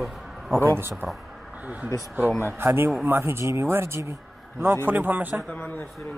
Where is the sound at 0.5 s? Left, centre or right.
Right.